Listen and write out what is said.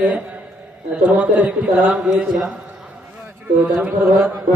চমৎকার একটি কালাম গেয়েছিলাম। তো জামিন।